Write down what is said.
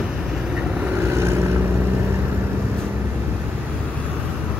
(no speech)